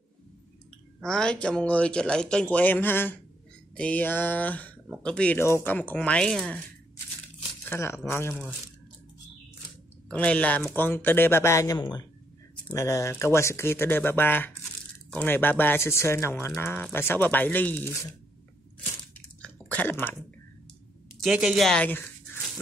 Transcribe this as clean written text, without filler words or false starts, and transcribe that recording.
Đấy, chào mọi người trở lại kênh của em ha. Thì một cái video có một con máy khá là ngon nha mọi người. Con này là một con TD33 nha mọi người. Này là Kawasaki TD33. Con này 33cc nòng nó 36 37 ly gì sao. Khá là mạnh. Chế trái ga nha.